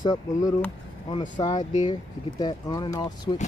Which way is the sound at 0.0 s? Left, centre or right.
Centre.